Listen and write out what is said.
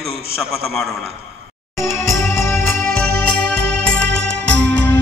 ಶಪಥ ಮಾಡೋಣ.